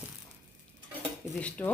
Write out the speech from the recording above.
ಇದಿಷ್ಟು.